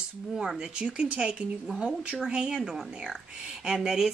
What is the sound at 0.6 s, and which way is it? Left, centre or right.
A woman's voice, right.